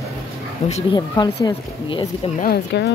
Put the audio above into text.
We should be having ponytails. Yes, get the melons, girl.